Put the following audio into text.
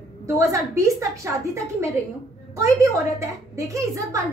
2020 तक शादी तक ही मैं रही हूँ। कोई भी औरत है, देखें इज्जत बन।